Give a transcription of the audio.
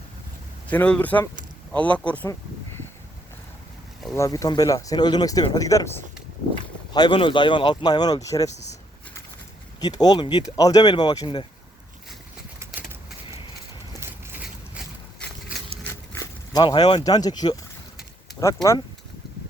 Seni öldürsem Allah korusun. Allah bir ton bela. Seni öldürmek istemiyorum. Hadi gider misin? Hayvan öldü hayvan. Altında hayvan öldü şerefsiz. Git oğlum git. Alacağım elime bak şimdi. Lan hayvan can çekiyor. Bırak lan.